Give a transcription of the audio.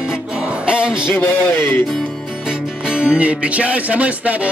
Он живой. Не печалься, мы с тобой.